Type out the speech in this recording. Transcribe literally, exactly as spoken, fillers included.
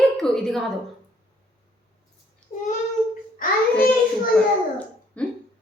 ఇది కాదు. Cake super.